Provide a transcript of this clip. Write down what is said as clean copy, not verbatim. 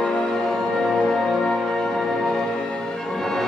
(no speech)